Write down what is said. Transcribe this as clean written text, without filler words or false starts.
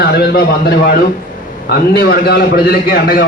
అరవింద బాబు అందరి వాడు, అన్ని వర్గాల ప్రజలకి అండగా.